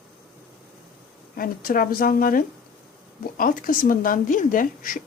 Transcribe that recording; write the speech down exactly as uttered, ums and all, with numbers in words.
Yani trabzanların bu alt kısmından değil de şu.